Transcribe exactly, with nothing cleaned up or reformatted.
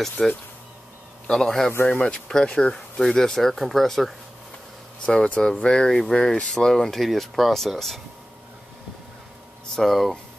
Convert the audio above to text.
That I don't have very much pressure through this air compressor, so it's a very, very slow and tedious process. So.